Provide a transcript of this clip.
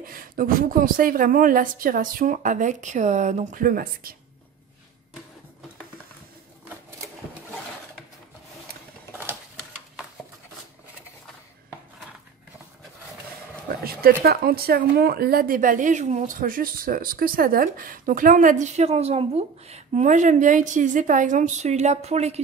Donc je vous conseille vraiment l'aspiration avec donc le masque. Voilà, je vais peut-être pas entièrement la déballer, je vous montre juste ce que ça donne. Donc là on a différents embouts. Moi j'aime bien utiliser par exemple celui-là pour les